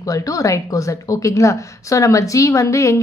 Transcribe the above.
Equal to right coset. ஓகேங்களா? So நம்ம G வந்து எங்கே